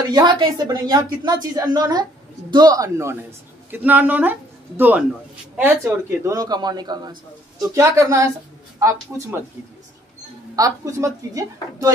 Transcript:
यहाँ कैसे बने, यहाँ कितना चीज अननोन है, दो अननोन है सर। कितना अननोन है, दो अननोन, एच और के दोनों का मान निकालना है सर। तो क्या करना है सर, आप कुछ मत कीजिए सर, आप कुछ मत कीजिए, दो।